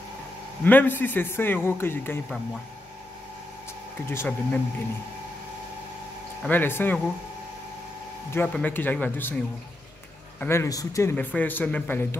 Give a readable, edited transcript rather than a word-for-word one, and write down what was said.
Même si c'est 100 euros que je gagne par mois, que Dieu soit même béni. Avec les 100 euros, Dieu va permettre que j'arrive à 200 euros. Avec le soutien de mes frères et sœurs, même par les dons.